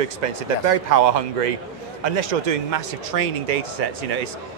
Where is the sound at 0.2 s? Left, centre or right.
Right.